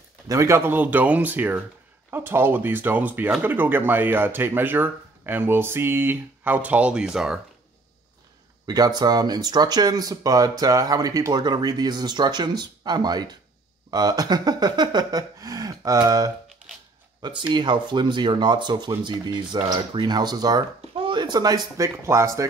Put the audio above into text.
Then we got the little domes here. How tall would these domes be? I'm going to go get my tape measure and we'll see how tall these are. We got some instructions, but how many people are going to read these instructions? I might. Let's see how flimsy or not so flimsy these greenhouses are. Well, it's a nice thick plastic.